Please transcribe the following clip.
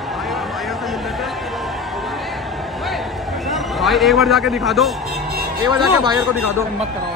भाई से मिल लेते हैं। भाई एक बार जाके दिखा दो, एक बार जाके भाई को दिखा दो। मत कराओ।